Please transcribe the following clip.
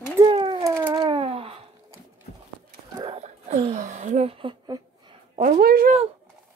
Да. Он выжил.